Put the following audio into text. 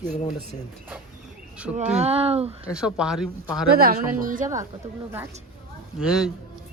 এরকম একটা সেন্ট। সত্যি এসব পাহাড়ি পাহাড়ে দাদা আমরা নিয়ে যাবা কতগুলো গাছ? এই।